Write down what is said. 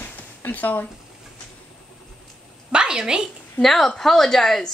I'm sorry. Bye, mate. Now apologize.